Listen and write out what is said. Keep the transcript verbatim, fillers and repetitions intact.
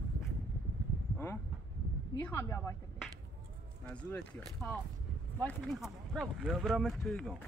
ها؟ می‌خوام بیا بایت بلی. منظورت یا؟ ها، بایت می‌خوام. برو. یا برام توی گم.